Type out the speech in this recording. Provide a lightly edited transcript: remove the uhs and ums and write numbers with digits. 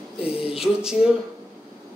E jodi an.